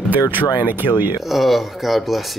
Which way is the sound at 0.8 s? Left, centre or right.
Right.